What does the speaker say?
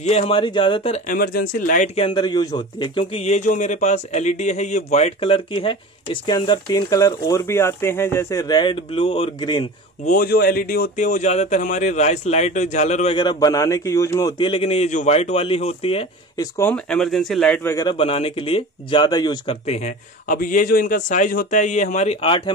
ये हमारी ज़्यादातर इमरजेंसी लाइट के अंदर यूज होती है, क्योंकि ये जो मेरे पास एलईडी है ये व्हाइट कलर की है। इसके अंदर 3 कलर और भी आते हैं, जैसे रेड, ब्लू और ग्रीन। वो जो एलईडी होती है वो ज़्यादातर हमारी राइस लाइट, झालर वगैरह बनाने के यूज में होती है, लेकिन ये जो व्हाइट वाली होती है इसको हम इमरजेंसी लाइट वगैरह बनाने के लिए ज़्यादा यूज करते हैं। अब ये जो इनका साइज होता है ये हमारी 8